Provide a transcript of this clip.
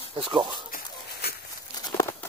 Let's go.